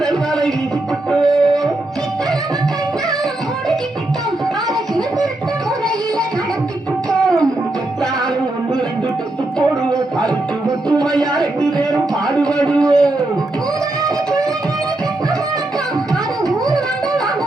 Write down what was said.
வலை வீசிப்புட்டோம். சிக்கனமா கண்ணால மூடிக்கிட்டோம். அதை சீர்திருத்த முறையில நடத்திப்புட்டோம். பெற்றாலும் ஒன்று ரெண்டு பெத்து போடுவோம். அதுக்கு ஒற்றுமையா ரெண்டு பேரும் பாடுபடுவோம். ஊதாரி புள்ளைங்களை பெக்க மாட்டோம். அது ஊர் வம்பு வாங்க.